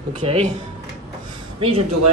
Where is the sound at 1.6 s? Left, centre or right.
Centre.